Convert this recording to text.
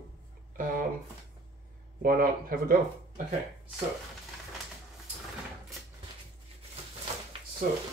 Why not have a go? Okay, so.